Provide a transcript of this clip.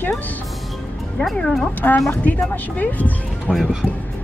Ja, die hebben we nog. Mag ik die dan alsjeblieft? Oh ja, we gaan.